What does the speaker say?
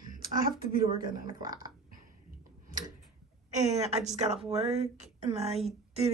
I have to be to work at 9 o'clock. And I just got off work and I didn't.